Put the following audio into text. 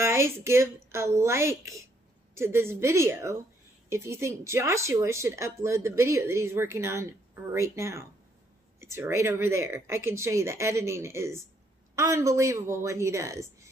Guys, give a like to this video if you think Joshua should upload the video that he's working on right now. It's right over there. I can show you the editing is unbelievable what he does.